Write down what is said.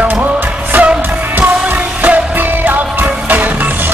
I want some morning can't be off.